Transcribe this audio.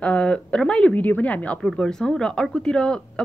रमाइलो भिडियो पनि हामी अपलोड गर्छौँ। र अर्कोतिर।